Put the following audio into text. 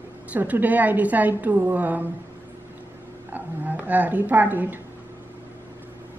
So today I decide to repot it.